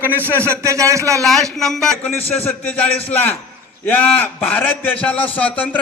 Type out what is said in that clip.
1947 ला last number, 1947 ला या भारत देशाला स्वातंत्र्य.